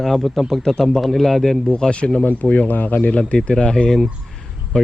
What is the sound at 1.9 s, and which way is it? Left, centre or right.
Speech, left.